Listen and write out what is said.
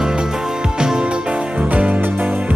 (no speech)